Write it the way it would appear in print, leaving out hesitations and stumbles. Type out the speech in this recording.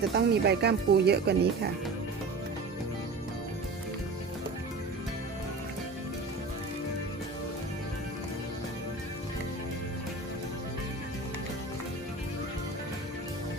จะต้องมีใบก้ามปูเยอะกว่านี้ค่ะ